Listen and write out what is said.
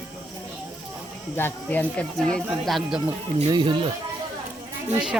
যাক, প্রিয়াঙ্কার বিয়ে তো জাঁকজমকপূর্ণই হলো।